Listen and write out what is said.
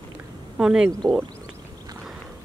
অনেক বোট।